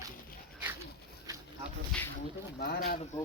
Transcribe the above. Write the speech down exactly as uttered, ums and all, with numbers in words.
આપણે હું તો બહાર આ.